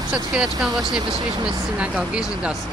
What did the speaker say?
Przed chwileczką właśnie wyszliśmy z synagogi żydowskiej.